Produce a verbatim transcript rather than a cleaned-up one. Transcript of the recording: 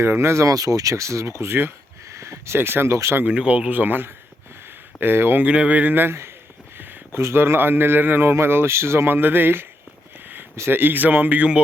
Ne zaman soğutacaksınız bu kuzuyu? seksen doksan günlük olduğu zaman. Ee, on gün evvelinden kuzularını annelerine normal alıştığı zamanda değil. Mesela ilk zaman bir gün